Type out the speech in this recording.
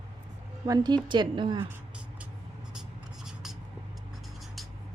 วันที่ 7 นะคะ